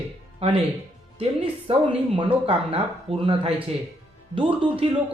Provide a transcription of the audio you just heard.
અને તેમની સૌની મનોકામના પૂર્ણ થાય છે. દૂર દૂરથી લોકો.